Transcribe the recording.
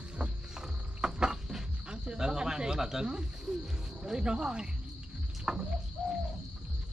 Tư không ăn nữa bà Tư. Nó.